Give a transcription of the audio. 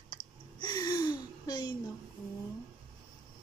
Ay, naku.